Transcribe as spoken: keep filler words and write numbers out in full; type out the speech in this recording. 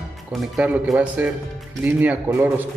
Conectar lo que va a ser línea color oscuro.